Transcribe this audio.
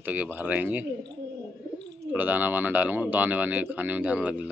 तो ये बाहर रहेंगे, थोड़ा दाना वाना डालूंगा, दाने वाने खाने में ध्यान लग।